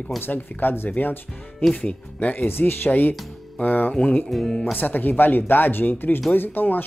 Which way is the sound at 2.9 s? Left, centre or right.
Left.